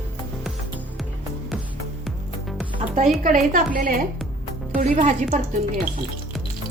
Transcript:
आता ही कढई तापलेली आहे, थोडी भाजी परतून घेऊ आपण.